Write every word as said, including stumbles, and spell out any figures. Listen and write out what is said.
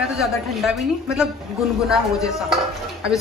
तो ज़्यादा ठंडा भी नहीं, मतलब गुनगुना हो जैसा। अब।